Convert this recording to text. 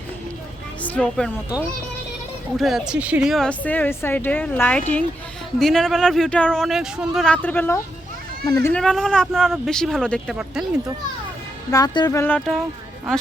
স্লোপের মতো উঠে যাচ্ছি, সিঁড়িও আছে ওই সাইডে, লাইটিং। দিনের বেলার ভিউটা আরও অনেক সুন্দর, রাতের বেলাও, মানে দিনের বেলা হলে আপনারা আরও বেশি ভালো দেখতে পারতেন, কিন্তু রাতের বেলাটা।